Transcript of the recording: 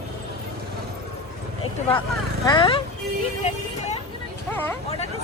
একটু হ্যাঁ হ্যাঁ।